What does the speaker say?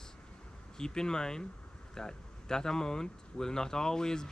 Keep in mind that that amount will not always